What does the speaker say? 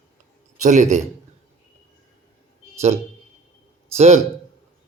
चल इथे, चल चल.